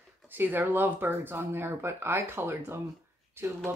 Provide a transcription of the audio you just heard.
See, they're lovebirds on there, but I colored them to look